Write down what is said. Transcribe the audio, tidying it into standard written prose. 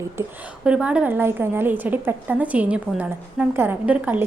വേണ്ടിയിട്ട്. ഒരുപാട് വെള്ളമായി കഴിഞ്ഞാൽ ഈ ചെടി പെട്ടെന്ന് ചീഞ്ഞു പോകുന്നതാണ്. നമുക്കറിയാം ഇതൊരു കള്ളി.